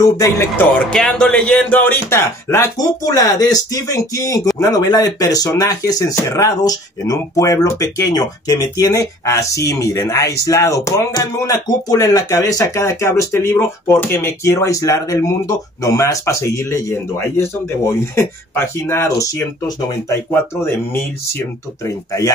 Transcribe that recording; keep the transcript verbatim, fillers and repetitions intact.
Club del Lector. ¿Qué ando leyendo ahorita? La Cúpula de Stephen King, una novela de personajes encerrados en un pueblo pequeño que me tiene así, miren, aislado. Pónganme una cúpula en la cabeza cada que abro este libro porque me quiero aislar del mundo nomás para seguir leyendo. Ahí es donde voy. Página doscientos noventa y cuatro de mil ciento treinta y